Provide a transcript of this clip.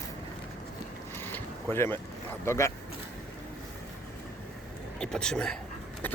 Kładziemy hot doga i patrzymy.